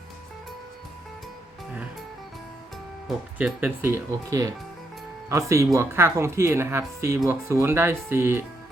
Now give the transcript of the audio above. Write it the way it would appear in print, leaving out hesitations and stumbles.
นะ6 7เป็น 4 โอเค เอา 4 บวกค่าคงที่นะครับ 4 บวก 0 ได้ 4